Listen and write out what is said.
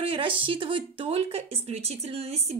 Рассчитывают только исключительно на себя.